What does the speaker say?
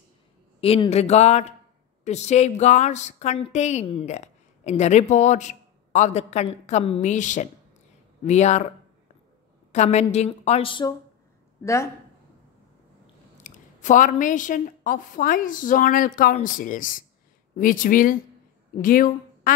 In regard to safeguards contained in the report of the Commission, we are commending also the formation of 5 zonal councils, which will give